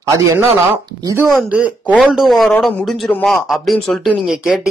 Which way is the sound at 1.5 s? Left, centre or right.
Centre.